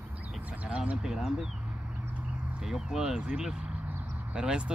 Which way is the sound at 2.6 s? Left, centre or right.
Centre.